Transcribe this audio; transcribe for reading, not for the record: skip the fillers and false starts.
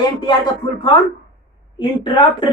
INTR का full form interrupt.